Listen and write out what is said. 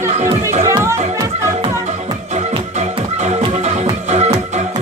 Gonna be jealous, best dancer.